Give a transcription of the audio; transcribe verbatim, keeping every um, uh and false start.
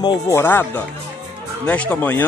Alvorada nesta manhã.